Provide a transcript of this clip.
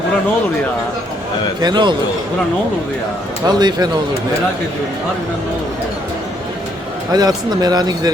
Bura ne olur ya? Evet. Fena olur. Bura ne olurdu ya? Vallahi fena olurdu ya. Merak ediyorum. Harbiden ne olurdu ya? Hadi atsın da Merani gidelim.